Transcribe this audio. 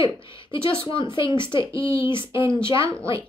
They just want things to ease in gently.